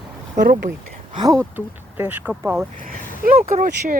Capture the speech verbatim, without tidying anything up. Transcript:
Робити. А отут теж копали. Ну, коротше.